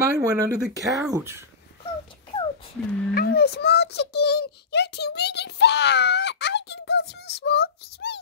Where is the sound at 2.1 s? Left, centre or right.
Left.